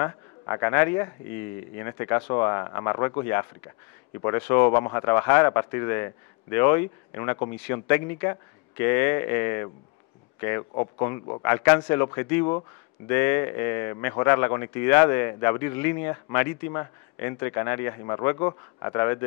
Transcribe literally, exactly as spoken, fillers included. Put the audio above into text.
A Canarias y, y en este caso a, a Marruecos y a África. Y por eso vamos a trabajar a partir de, de hoy en una comisión técnica que, eh, que con, alcance el objetivo de eh, mejorar la conectividad, de, de abrir líneas marítimas entre Canarias y Marruecos a través de